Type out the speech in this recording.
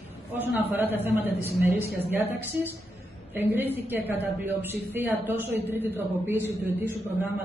Όσον αφορά τα θέματα της ημερήσιας διάταξης, εγκρίθηκε κατά πλειοψηφία τόσο η τρίτη τροποποίηση του ετήσιου προγράμματος.